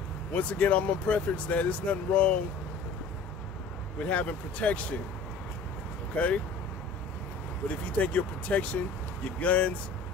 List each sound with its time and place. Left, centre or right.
0.3 s speech: left
4.0 s speech: left
6.1 s speech: left
7.6 s speech: left